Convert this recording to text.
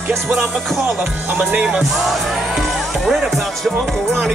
Guess what I'ma call her? I'ma name her. Read about your Uncle Ronnie.